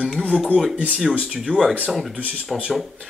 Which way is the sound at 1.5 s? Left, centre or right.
Right.